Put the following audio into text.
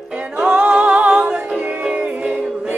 And all the king.